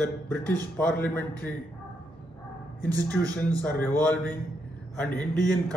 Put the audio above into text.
That British parliamentary institutions are evolving and Indian